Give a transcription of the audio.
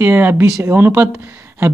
20 অনুপাত।